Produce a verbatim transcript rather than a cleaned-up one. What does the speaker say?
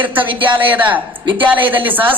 ತೀರ್ಥ ವಿದ್ಯಾಲಯದ ವಿದ್ಯಾಲಯದಲ್ಲಿ ಸಹ.